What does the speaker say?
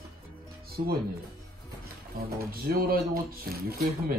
すごいね。ジオライドウォッチ行方不明。